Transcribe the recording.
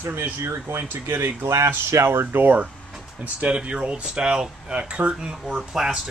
Is you're going to get a glass shower door instead of your old style curtain or plastic.